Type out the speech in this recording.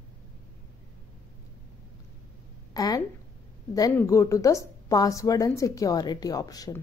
And then go to the password and security option.